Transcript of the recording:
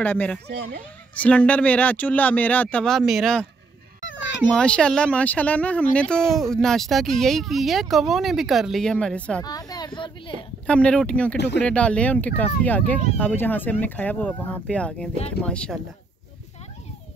पड़ा मेरा सिलेंडर, मेरा चूल्हा, मेरा तवा मेरा। माशाल्लाह माशाल्लाह ना, हमने तो नाश्ता किया ही की है, कौवों ने भी कर लिया हमारे साथ। हमने रोटियों के टुकड़े डाले हैं उनके काफ़ी आगे। अब जहाँ से हमने खाया वो वहाँ पे आ गए हैं, देखिए माशाल्लाह।